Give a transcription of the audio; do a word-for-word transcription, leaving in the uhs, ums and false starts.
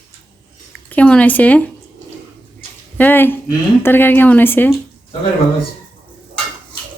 কেমন হয়েছে? এই তরকারি কেমন হয়েছে? তরকারি ভালো আছে।